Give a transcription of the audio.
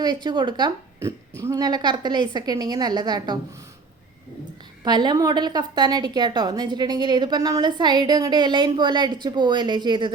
വെച്ച് കൊടുക്കാം. നല്ല കറുത്ത ലേസൊക്കെ ഉണ്ടെങ്കിൽ നല്ലതാട്ടോ. പല മോഡൽ കഫ്താൻ അടിക്കാം കേട്ടോ. എന്ന് വെച്ചിട്ടുണ്ടെങ്കിൽ ഇതിപ്പം നമ്മൾ സൈഡ് അങ്ങോട്ട് ലൈൻ പോലെ അടിച്ച് പോവുകയല്ലേ ചെയ്തത്.